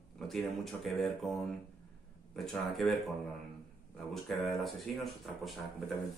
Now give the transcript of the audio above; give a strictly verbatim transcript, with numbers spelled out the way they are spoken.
No tiene mucho que ver con... No ha hecho nada que ver con la, la búsqueda del asesino, es otra cosa completamente.